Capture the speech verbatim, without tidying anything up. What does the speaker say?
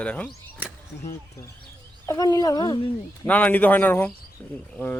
এখন এখন নিলাম, হ্যাঁ। না না, নিতে হয় না ওরকম।